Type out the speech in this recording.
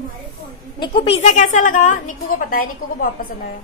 निक्कू pizza कैसा लगा? निक्कू को पता है, निक्कू को बहुत पसंद आया।